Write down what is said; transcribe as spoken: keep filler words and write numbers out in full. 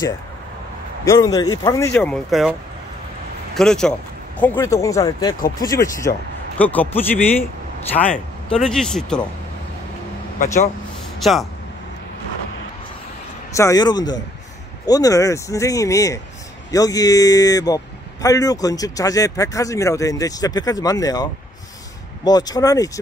여러분들, 이 박리제가 뭘까요? 그렇죠. 콘크리트 공사할 때 거푸집을 치죠. 그 거푸집이 잘 떨어질 수 있도록. 맞죠? 자, 자, 여러분들, 오늘 선생님이 여기 뭐 팔류 건축자재 백화점이라고 되어 있는데 진짜 백화점 맞네요. 뭐 천안에 있지만.